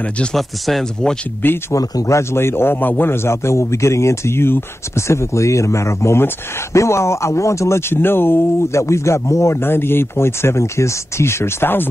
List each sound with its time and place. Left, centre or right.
0.3 s speech: centre
1.7 s speech: left
2.1 s a man's voice: left
3.3 s speech: left
7.9 s a man's voice: left
8.7 s speech: left
9.6 s speech: left